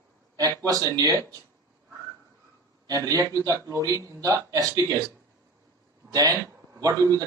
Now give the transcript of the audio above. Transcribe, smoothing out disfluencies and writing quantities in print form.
aqueous NaH and react with the chlorine in the acetic acid, then what will be the